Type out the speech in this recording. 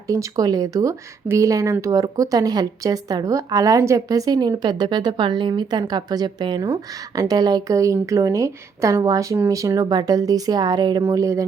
పట్టించుకోలేదు. వీలైనంత వరకు తను హెల్ప్ చేస్తాడు. అలా అని చెప్పేసి నేను పెద్ద పెద్ద పనులేమి తనకు అప్పచెప్పాను. అంటే లైక్ ఇంట్లోనే తను వాషింగ్ మిషన్లో బట్టలు తీసి ఆరేయడము, లేదంటే.